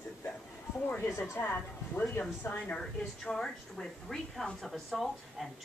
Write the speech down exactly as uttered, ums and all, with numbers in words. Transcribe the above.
For his attack, William Siner is charged with three counts of assault and